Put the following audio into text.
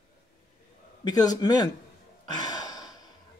Because, man,